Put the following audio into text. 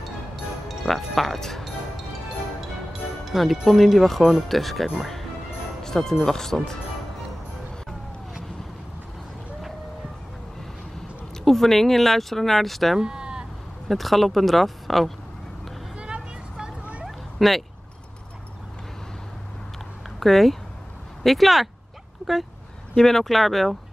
Braaf paard. Nou, die pony die wacht gewoon op Tess. Kijk maar. Die staat in de wachtstand. Oefening in luisteren naar de stem. Met galop en draf. Oh. Nee. Oké. Ben je klaar? Ja. Oké. Je bent ook klaar, Bel.